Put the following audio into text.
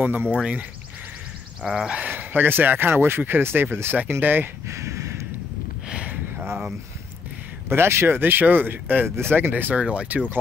In the morning. Like I say, I kind of wish we could have stayed for the second day. But the second day started at like 2 o'clock.